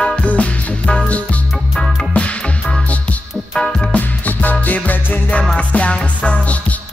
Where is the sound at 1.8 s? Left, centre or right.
Centre.